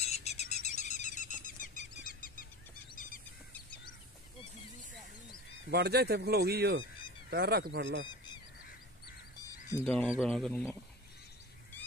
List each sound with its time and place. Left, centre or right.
0.0 s bird: left
5.7 s speech: right
9.8 s speech: centre